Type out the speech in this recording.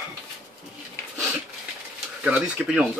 Kanadyjskie pieniądze.